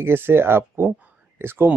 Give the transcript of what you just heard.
तरीके से आपको इसको।